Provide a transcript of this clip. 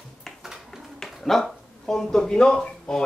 かな。この時の。